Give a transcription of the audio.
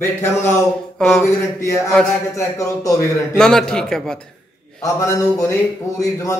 बैठे मंगाओ तो भी गारंटी है, आके चेक करो तो भी गारंटी। ना ना ठीक है बात। आपने नु को नहीं पूरी जमा।